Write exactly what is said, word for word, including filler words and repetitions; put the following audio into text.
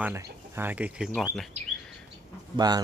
Này, hai cây khế ngọt này, ba.